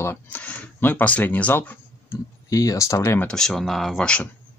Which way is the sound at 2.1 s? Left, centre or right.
Left.